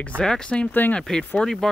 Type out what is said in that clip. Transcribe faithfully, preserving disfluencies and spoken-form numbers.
Exact same thing. I paid forty bucks.